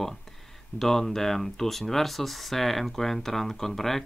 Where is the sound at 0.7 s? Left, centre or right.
Centre.